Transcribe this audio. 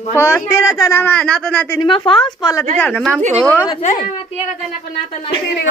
First 13 जनामा नाता नातिनीमा first पल्ला चाहिँ हाम्रो मामको हो। 13 जनाको नाता।